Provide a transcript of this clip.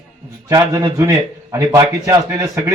4 जण जुने आणि बाकीचे असलेले सगळे.